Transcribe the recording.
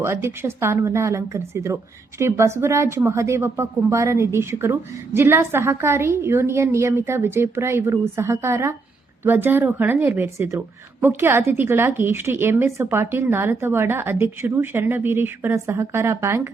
ಅಧ್ಯಕ್ಷ ಸ್ಥಾನವನ್ನು ಅಲಂಕರಿಸಿದರು. ಶ್ರೀ ಬಸವರಾಜ್ ಮಹದೇವಪ್ಪ ಕುಂಬಾರ, ನಿರ್ದೇಶಕರು, ಜಿಲ್ಲಾ ಸಹಕಾರಿ ಯೂನಿಯನ್ ನಿಯಮಿತ ವಿಜಯಪುರ ಇವರು ಸಹಕಾರ ಧ್ವಜಾರೋಹಣ ನೆರವೇರಿಸಿದರು. ಮುಖ್ಯ ಅತಿಥಿಗಳಾಗಿ ಶ್ರೀ ಎಂಎಸ್ ಪಾಟೀಲ್ ನಾಲತವಾಡ, ಅಧ್ಯಕ್ಷರು, ಶರಣವೀರೇಶ್ವರ ಸಹಕಾರ ಬ್ಯಾಂಕ್.